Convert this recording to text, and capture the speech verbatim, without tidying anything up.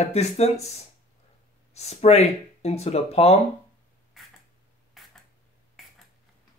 A distance, spray into the palm.